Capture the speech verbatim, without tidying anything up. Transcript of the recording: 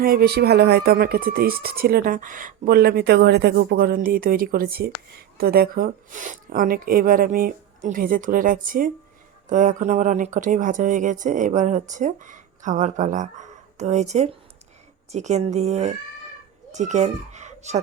হয় বেশি ভালো হয়। তো আমার কাছে তো ইস্ট ছিল না, বললামই তো ঘরে থাকা উপকরণ দিয়ে তৈরি করেছি। তো দেখো অনেক এবার আমি ভেজে তুলে রাখছি। তো এখন আমার অনেক কটাই ভাজা হয়ে গেছে, এবার হচ্ছে খাবার পালা। তো এই যে চিকেন দিয়ে চিকেন সাথে।